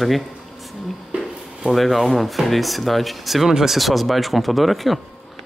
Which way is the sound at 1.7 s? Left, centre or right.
Centre.